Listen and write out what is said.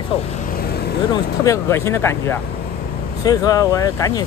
受，有一种特别恶心的感觉。所以说我赶紧。